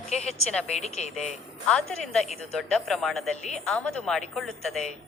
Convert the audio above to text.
ಹೆಚ್ಚಿನ ಬೇಡಿಕೆಯಿದೆ. ಆದ್ದರಿಂದ ಇದು ದೊಡ್ಡ ಪ್ರಮಾಣದಲ್ಲಿ ಆಮದು ಮಾಡಿಕೊಳ್ಳುತ್ತದೆ.